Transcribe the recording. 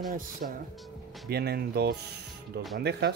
Vienen dos bandejas.